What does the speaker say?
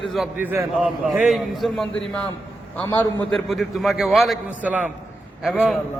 জবাব দিয়েছেন, হে মুসলমানদের ইমাম, আমার উম্মতের প্রতি তোমাকে ওয়ালাইকুম আসসালাম। এবং